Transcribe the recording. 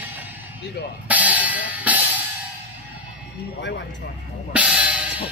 呢個啊，五鬼運財。